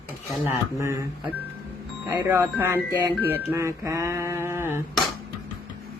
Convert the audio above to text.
ตลาดมา ใครรอทานแกงเห็ดมาค่ะ